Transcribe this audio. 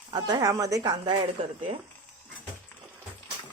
आता ह्यामध्ये कांदा ॲड करते.